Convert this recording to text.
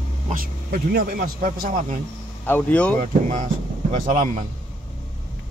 Mas, bajunya apa, Mas? Pesawat nih. Audio. Waduh, Mas. Wassalam, Man.